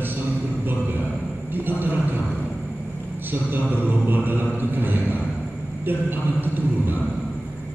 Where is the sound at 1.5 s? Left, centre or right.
Right.